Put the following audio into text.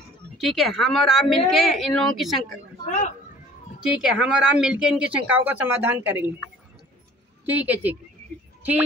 ठीक है, हम और आप मिलके इन लोगों की शंका, ठीक है, हम और आप मिलके इनकी शंकाओं का समाधान करेंगे। ठीक है, ठीक ठीक।